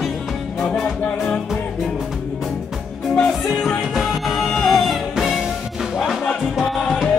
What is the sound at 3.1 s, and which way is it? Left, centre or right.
Music, centre.